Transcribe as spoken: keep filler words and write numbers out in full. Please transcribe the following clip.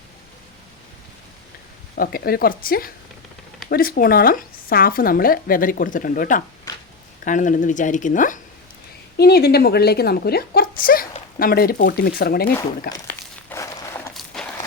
Okay, ഒരു കുറച്ച് ഒരു സ്പൂണോളം സാഫ് നമ്മൾ വെതറി കൊടുത്തിട്ടുണ്ട് കേട്ടോ. കാണുന്നുണ്ടെന്ന് വിചാരിക്കുന്നു. ഇനി ഇതിന്റെ മുകളിലേക്ക് നമുക്കൊരു കുറച്ച് നമ്മുടെ ഒരു പോട്ടി മിക്സറും കൂടെ അങ്ങ് ഇട്ട് കൊടുക്കാം.